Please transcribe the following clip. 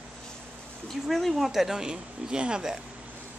You really want that, don't you? You can't have that.